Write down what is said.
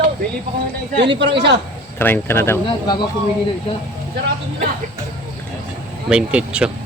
Pili pa ko ng isa. Pili pa ng isa. 30 na daw. Bago pumili ng isa. 28.